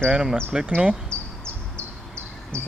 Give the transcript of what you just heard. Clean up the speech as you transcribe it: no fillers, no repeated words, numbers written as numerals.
Já jenom nakliknu.